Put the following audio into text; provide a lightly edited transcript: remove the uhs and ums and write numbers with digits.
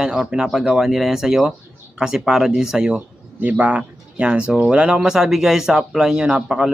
Or pinapagawa nila yan sa'yo kasi para din sa'yo, 'di ba? Yan, so wala na akong masabi guys sa upline nyo, napaka